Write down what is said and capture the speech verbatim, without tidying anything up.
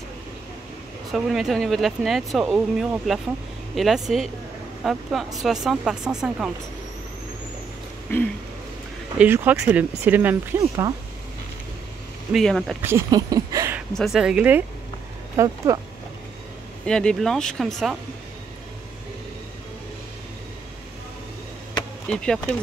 Soit vous le mettez au niveau de la fenêtre, soit au mur, au plafond. Et là, c'est hop, soixante par cent cinquante. Et je crois que c'est le, c'est le même prix ou pas? Mais il n'y a même pas de prix. Comme ça, c'est réglé. Hop. Il y a des blanches comme ça. Et puis après, vous